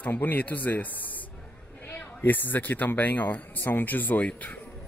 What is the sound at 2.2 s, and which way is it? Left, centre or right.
Speech, left.